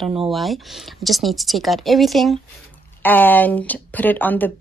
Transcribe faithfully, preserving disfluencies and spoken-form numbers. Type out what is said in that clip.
Don't know why. I just need to take out everything and put it on the